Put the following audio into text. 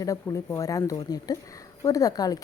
പുളി പോരാൻ തോന്നിയിട്ട് ഒരു തക്കാളിക്ക്.